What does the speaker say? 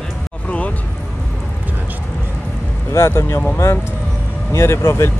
Afrohet. Vetëm një moment. Njëri profil.